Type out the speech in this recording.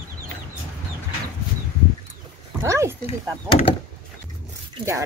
Ay, este se tapó. Ya.